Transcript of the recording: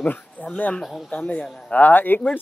हमें जाना है। हाँ, एक मिनट।